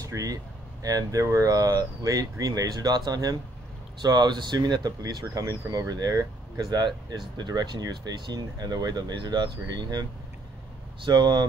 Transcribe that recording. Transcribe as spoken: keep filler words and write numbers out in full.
Street, and there were uh, la- green laser dots on him. So I was assuming that the police were coming from over there because that is the direction he was facing and the way the laser dots were hitting him. So um,